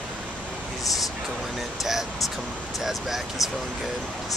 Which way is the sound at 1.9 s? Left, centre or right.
Centre.